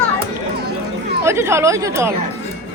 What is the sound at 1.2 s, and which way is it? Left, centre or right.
Speech, centre.